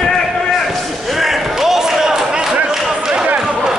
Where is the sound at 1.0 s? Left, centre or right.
Centre.